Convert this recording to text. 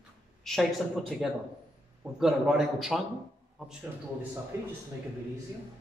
Shapes are put together. We've got a right angle triangle. I'm just going to draw this up here just to make it a bit easier.